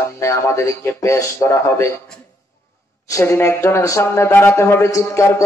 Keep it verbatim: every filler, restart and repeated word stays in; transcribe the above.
সামনে আমাদেরকে পেশ করা হবে। সেদিন একজনের সামনে দাঁড়াতে হবে, চিৎকার।